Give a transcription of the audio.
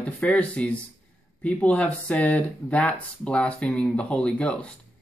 The Pharisees, people have said that's blaspheming the Holy Ghost.